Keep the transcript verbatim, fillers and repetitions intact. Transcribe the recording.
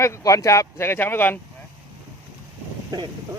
ก่อนจับใส่กระชังไว้ก่อน